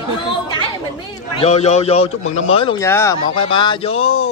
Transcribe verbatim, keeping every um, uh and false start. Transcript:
Vô cái mình mới quay. Vô vô vô, chúc mừng năm mới luôn nha. Một hai ba vô.